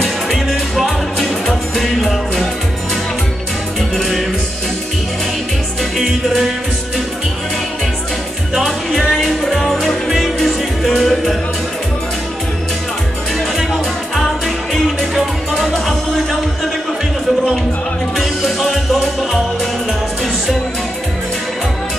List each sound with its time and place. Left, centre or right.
0.0 s music: centre
5.9 s music: centre
8.9 s music: centre
14.1 s music: centre
18.1 s music: centre